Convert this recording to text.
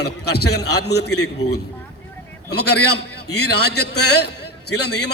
കർഷകൻ ആത്മഹത്യയിലേക്ക് പോകുന്നു. നമുക്കറിയാം, ഈ രാജ്യത്ത് ചില നിയമ.